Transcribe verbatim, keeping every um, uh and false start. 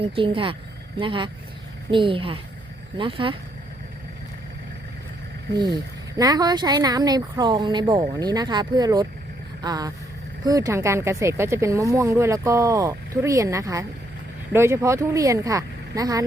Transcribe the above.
จริงๆค่ะนะคะ นี่ค่ะ นะคะ นี่นะเขาใช้น้ำในคลองในบ่อนี้นะคะ เพื่อลด อ่าพืชทางการเกษตรก็จะเป็นมะม่วงด้วยแล้วก็ทุเรียนนะคะ โดยเฉพาะทุเรียนค่ะนะคะ